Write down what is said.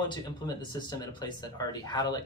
Want to implement the system in a place that already had